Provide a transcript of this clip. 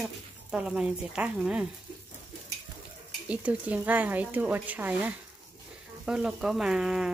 Tao là mày gì cả hả nè. Ít tu chiến gai hỏi ít tu ở trái nè. Ở lúc có mà.